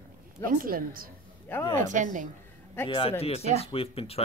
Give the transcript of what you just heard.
England. Oh, attending. Excellent. The idea, since we've been.